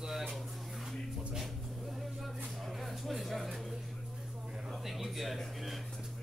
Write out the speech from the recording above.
Like, I think you got it.